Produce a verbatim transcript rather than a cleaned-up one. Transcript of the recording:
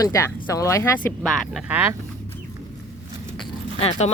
จ้ะสองร้อยห้าสิบบาทนะคะ อ่าต่อมา